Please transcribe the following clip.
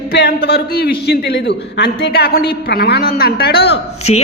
చెప్పేంత వరకు ఈ విషయం తెలీదు. అంతేకాకుండా ఈ ప్రణవానంద్ అంటాడు,